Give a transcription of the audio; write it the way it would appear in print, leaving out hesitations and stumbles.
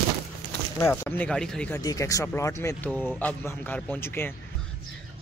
मैं अपनी गाड़ी खड़ी कर दी एक एक्स्ट्रा प्लॉट में, तो अब हम घर पहुंच चुके हैं।